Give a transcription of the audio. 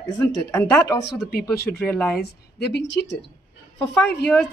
Isn't it? And that also the people should realize they're being cheated. For 5 years,